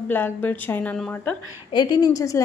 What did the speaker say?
Black bed chain అనమాట. 18 inches.